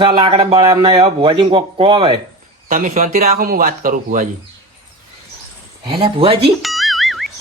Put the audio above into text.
લાકડા બળે એમ નહીં. હવે ભુવાજી કોક કો હવે. તમે શાંતિ રાખો, હું વાત કરું ભુવાજી. હેલે ભુવાજી.